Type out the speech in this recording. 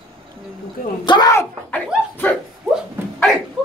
Come out! Allez, feu! Allez!